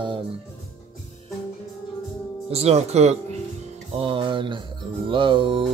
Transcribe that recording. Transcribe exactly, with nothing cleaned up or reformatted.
Um, this is gonna cook on low.